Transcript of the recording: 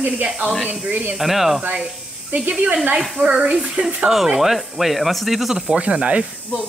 I'm going to get all the ingredients in one bite. I know. They give you a knife for a reason, Thomas. Oh, what? Wait, am I supposed to eat this with a fork and a knife? Well,